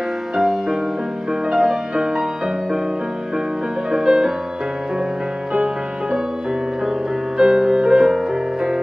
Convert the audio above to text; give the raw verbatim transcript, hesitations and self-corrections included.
(no speech)